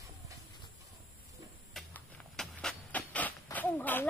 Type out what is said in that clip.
Ong kha.